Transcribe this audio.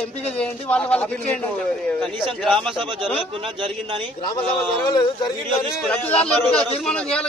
ఎంపిక చేయండి, వాళ్ళకి ఇచ్చేయండి. కనీసం గ్రామ సభ జరగకుండా జరిగిందని గ్రామ సభ జరగలేదు, జరిగిందని లబ్ధిదారుల ఎంపిక తీర్మానం చేయాలి.